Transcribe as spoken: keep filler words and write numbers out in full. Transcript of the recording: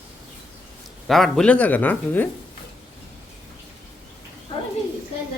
Rabat বলে যাবে না তুমি?